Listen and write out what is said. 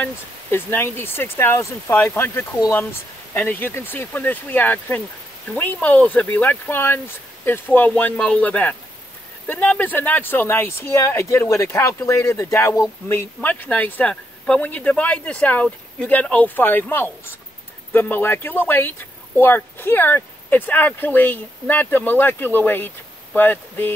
Is 96,500 coulombs, and as you can see from this reaction, 3 moles of electrons is for 1 mole of M. The numbers are not so nice here. I did it with a calculator. The Dow will be much nicer, but when you divide this out, you get 0.5 moles. The molecular weight, or here, it's actually not the molecular weight, but the